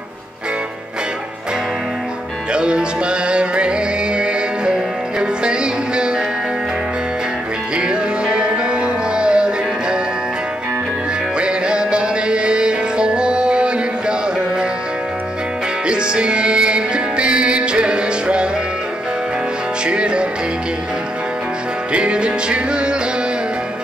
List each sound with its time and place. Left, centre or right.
2.5 s music: centre
7.7 s music: centre
11.3 s music: centre
15.9 s music: centre
19.9 s music: centre
21.9 s music: centre